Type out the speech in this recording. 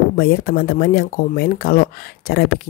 Banyak teman-teman yang komen kalau cara bikin.